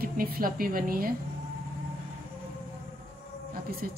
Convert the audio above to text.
कितनी फ्लफी बनी है। आप इसे।